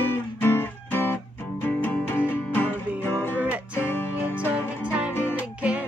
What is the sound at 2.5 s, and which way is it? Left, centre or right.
Music, left.